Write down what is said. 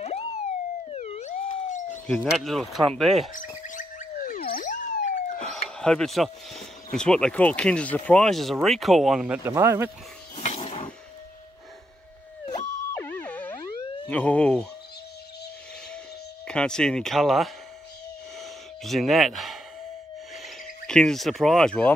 In that little clump there. Hope it's not, it's what they call Kinder Surprise. There's a recall on them at the moment. Oh, can't see any colour. It's in that Kinder Surprise. Well,